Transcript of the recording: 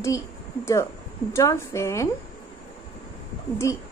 D, D, dolphin. D.